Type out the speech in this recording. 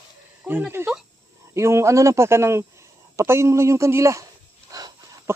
Kunin natin to. Yung ano lang pa kanang patayin mo lang yung kandila.